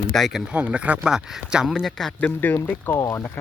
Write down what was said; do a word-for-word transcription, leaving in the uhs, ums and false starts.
ใดกันพ่องนะครับ ว่าจำบรรยากาศเดิมๆได้ก่อนนะครับ